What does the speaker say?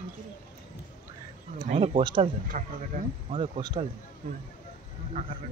আমাদের কোস্টাল, আমাদের কোস্টাল।